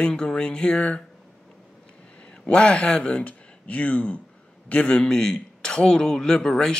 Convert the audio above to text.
Lingering here? Why haven't you given me total liberation?